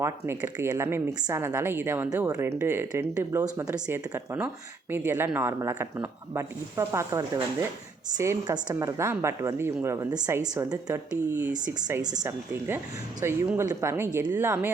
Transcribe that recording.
பாட் neck இருக்குது, எல்லாமே mix ஆனதால் இதை வந்து ஒரு ரெண்டு ரெண்டு ப்ளவுஸ் மாத்திரம் சேர்த்து கட் பண்ணோம். மீதி எல்லாம் நார்மலாக கட் பண்ணோம். பட் இப்போ பார்க்க வரது வந்து சேம் கஸ்டமர் தான். பட் வந்து இவங்க வந்து சைஸ் வந்து 36 size something. So இவங்களது பாருங்கள், எல்லாமே.